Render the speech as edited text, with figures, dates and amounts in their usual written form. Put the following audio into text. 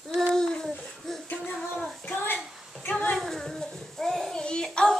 Come to mama. Come on. Come on. Yeah. Oh.